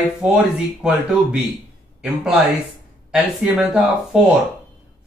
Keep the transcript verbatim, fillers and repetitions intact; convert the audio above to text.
Four is equal to B implies L C M ఎంత? Four.